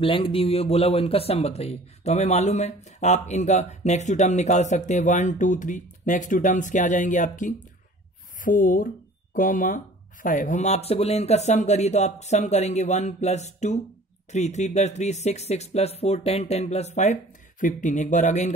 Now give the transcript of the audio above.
Blank दी हुई है, बोला हुआ इनका सम बताइए। तो हमें मालूम है आप इनका next to term निकाल सकते हैं, 1 2 3। Next to terms क्या आ जाएंगे आपकी 4, 5। हम आपसे बोले इनका सम करिए तो आप सम करेंगे 1 + 2 3, 3 + 3 6, 6 + 4 10, 10 + 5 15। एक बार अगेन।